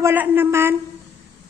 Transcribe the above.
Wala naman.